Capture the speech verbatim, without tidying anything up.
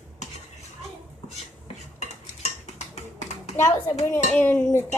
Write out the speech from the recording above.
That was Sabrina and Miss.